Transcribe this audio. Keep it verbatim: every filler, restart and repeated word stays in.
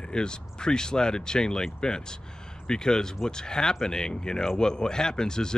is pre-slatted chain link fence, because what's happening, you know, what, what happens is